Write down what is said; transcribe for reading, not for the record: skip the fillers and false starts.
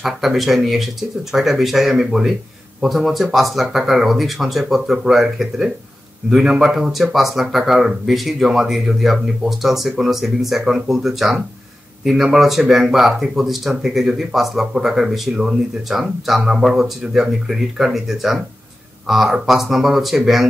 7টা বিষয় নিয়ে এসেছি। তো 6টা বিষয় আমি বলি। প্রথম হচ্ছে 5 লাখ টাকার অধিক সঞ্চয়পত্র ক্রয়ের ক্ষেত্রে। 2 নম্বরটা হচ্ছে 5 লাখ টাকার বেশি জমা দিয়ে যদি আপনি পোস্টালসে কোনো সেভিংস অ্যাকাউন্ট খুলতে চান। 3 নম্বর হচ্ছে ব্যাংক বা আর্থিক প্রতিষ্ঠান থেকে যদি 5 লক্ষ টাকার বেশি লোন নিতে চান। 4 নম্বর হচ্ছে যদি আপনি ক্রেডিট কার্ড নিতে চান। আর 5 নম্বর হচ্ছে ব্যাংক।